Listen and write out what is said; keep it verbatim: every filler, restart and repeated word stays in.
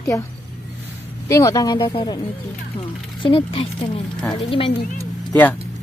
Tia. Tengok tangan dah taruh ni. Ha. Sanitize tangan. Ha. Lagi mandi. Tia.